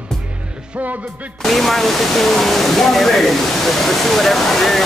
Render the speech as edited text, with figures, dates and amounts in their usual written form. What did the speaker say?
Before the big Me, Martin Luther King means being able to pursue whatever career.